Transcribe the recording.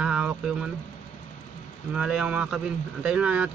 Hawak ko yung ano. Nangalay ang mga kabin. Antayin na natin.